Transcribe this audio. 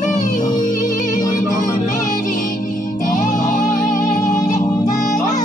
उम्मीद मेरी तेरे।